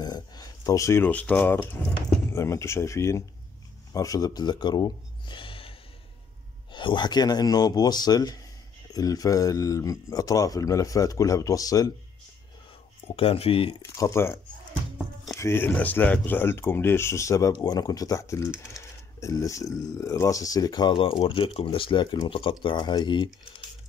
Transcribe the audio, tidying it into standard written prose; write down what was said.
توصيله star زي ما أنتم شايفين، ما بعرف إذا بتتذكروه. وحكينا انه بوصل الأطراف الملفات كلها بتوصل، وكان في قطع في الاسلاك، وسالتكم ليش، شو السبب، وأنا كنت فتحت راس السلك هذا وورجيتكم الاسلاك المتقطعة هاي هي.